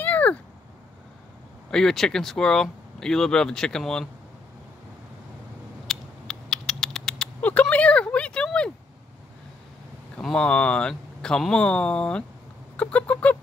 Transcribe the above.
Here. Are you a chicken squirrel? Are you a little bit of a chicken one? Well, come here. What are you doing? Come on. Come on. Come, come, come, come.